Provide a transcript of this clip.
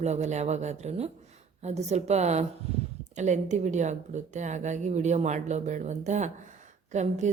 ಬ್ಲಾಗಲ್ಲಿ ಯಾವಾಗಾದ್ರೂ ಅದು ಸ್ವಲ್ಪ ಲೆಂತಿ ವಿಡಿಯೋ ಆಗಿಬಿಡುತ್ತೆ. ಹಾಗಾಗಿ ವಿಡಿಯೋ ಮಾಡಲೋ ಬೇಡವಂತ ಕನ್ಫ್ಯೂಸ್.